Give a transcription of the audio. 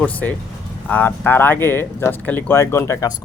করছে, আর তার আগে জাস্ট খালি কয়েক ঘন্টা কাজ।